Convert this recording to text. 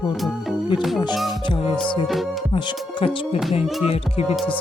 Koru, Bir Aşk Hikayesi, Aşk Kaç Beden Giyer gibi.